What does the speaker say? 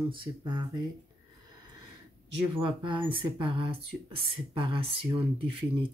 Séparés. Je vois pas une séparation définitive.